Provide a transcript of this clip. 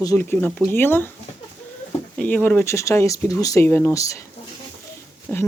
Козульків напоїла. Ігор вичищає з-під гусей виносить.